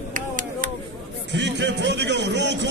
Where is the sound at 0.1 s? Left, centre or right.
Right.